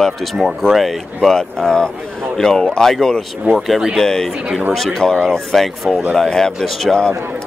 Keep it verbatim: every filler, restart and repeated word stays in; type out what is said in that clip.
Left is more gray, but uh, you know, I go to work every day at the University of Colorado thankful that I have this job.